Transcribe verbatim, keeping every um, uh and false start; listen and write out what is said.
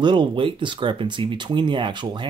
Little weight discrepancy between the actual